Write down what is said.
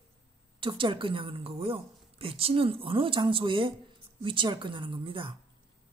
적재할 거냐는 거고요. 배치는 어느 장소에 위치할 거냐는 겁니다.